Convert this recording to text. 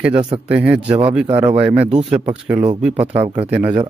जा सकते हैं। जवाबी कार्रवाई में दूसरे पक्ष के लोग भी पथराव करते नजर।